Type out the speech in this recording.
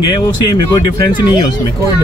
है, वो सेम है, कोई डिफरेंस नहीं है उसमें।